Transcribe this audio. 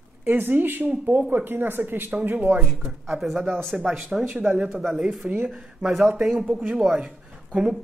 Existe um pouco aqui nessa questão de lógica, apesar dela ser bastante da letra da lei fria, mas ela tem um pouco de lógica. Como